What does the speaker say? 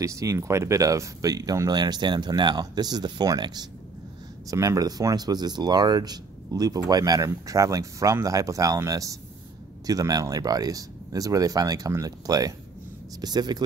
Seen quite a bit of, but you don't really understand until now. This is the fornix. So remember, the fornix was this large loop of white matter traveling from the hypothalamus to the mammillary bodies. This is where they finally come into play. Specifically,